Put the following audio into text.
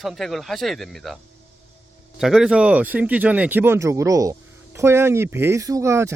선택을 하셔야 됩니다. 자, 그래서 심기 전에 기본적으로 토양이 배수가